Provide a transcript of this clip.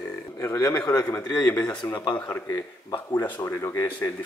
En realidad mejora la geometría y en vez de hacer una Panhard que bascula sobre lo que es el